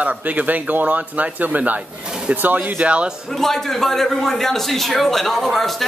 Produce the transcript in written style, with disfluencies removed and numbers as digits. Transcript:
Our big event going on tonight till midnight. It's all you, Dallas. We'd like to invite everyone down to see Cheryl and all of our staff.